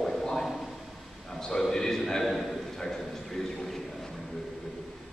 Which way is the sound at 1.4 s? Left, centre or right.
Centre.